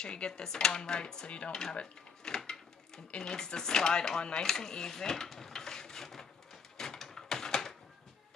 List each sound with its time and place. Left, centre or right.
0.0 s speech: left
1.5 s speech: centre
2.2 s a sound: centre